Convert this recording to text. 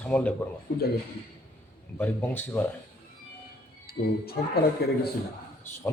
শ্যামল দেববর্মা। কোন জায়গায়? বাড়ি বংশীপাড়া। তো ছনপাড়া কেড়ে গেছিলেন?